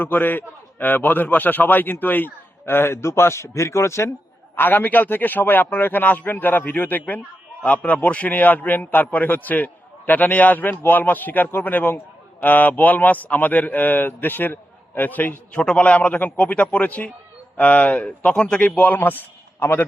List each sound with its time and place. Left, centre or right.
0.0 s a man's voice: left
4.5 s a man's voice: left
15.6 s a man's voice: centre; by 19.8 s left